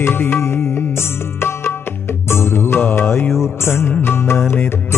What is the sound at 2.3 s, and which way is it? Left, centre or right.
Music, left.